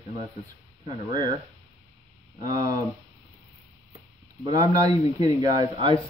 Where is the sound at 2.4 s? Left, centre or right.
Centre.